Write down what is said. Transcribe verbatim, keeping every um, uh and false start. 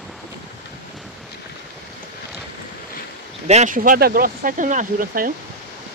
Dá uma chuvada grossa, sai tanajura, não sai não?